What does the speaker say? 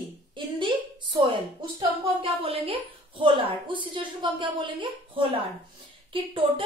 In the soil, उस term को हम क्या बोलेंगे? होलार्ड। उस सिचुएशन को हम क्या बोलेंगे? होलार्ड। कि टोटल।